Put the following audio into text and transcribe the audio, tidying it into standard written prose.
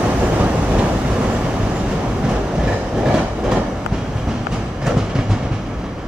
(no speech)